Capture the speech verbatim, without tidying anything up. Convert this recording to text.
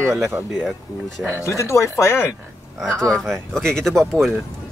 Life update aku macam. So macam tu wifi kan? Ah, tu wifi. Okay, kita buat poll.